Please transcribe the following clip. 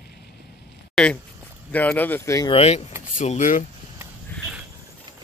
Okay, now another thing, right? Salute.